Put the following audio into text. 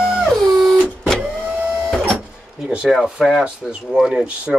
You can see how fast this 1-inch